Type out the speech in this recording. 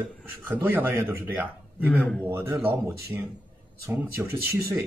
很多养老院都是这样，因为我的老母亲从97岁。